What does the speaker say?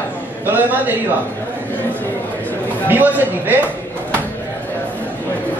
Todo lo demás deriva. Vivo ese tip, ¿eh?